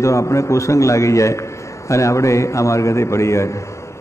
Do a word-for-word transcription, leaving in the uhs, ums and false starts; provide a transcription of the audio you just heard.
તો આપણે કુસંગ લાગી જાય અને આપણે આ માર્ગેથી પડી જાય.